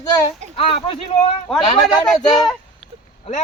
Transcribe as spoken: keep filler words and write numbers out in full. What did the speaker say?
છે. આ આપણો શીલો. કાનો કાનો છે? અલે.